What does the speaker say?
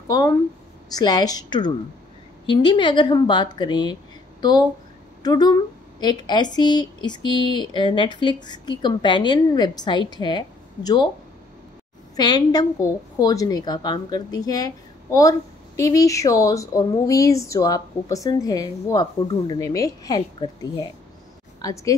.com/tudum। Hindi में अगर हम बात करें तो टुडुम एक ऐसी इसकी नेटफ्लिक्स की कंपेनियन वेबसाइट है जो फैंडम को खोजने का काम करती है और टीवी शोज़ और मूवीज़ जो आपको पसंद हैं वो आपको ढूंढने में हेल्प करती है। आज के।